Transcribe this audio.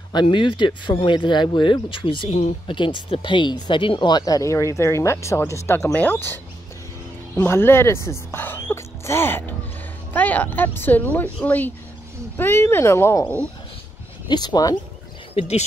I moved it from where they were, which was in against the peas. They didn't like that area very much, so I just dug them out. And my lettuces, oh, look at that. They are absolutely booming along. This one, with this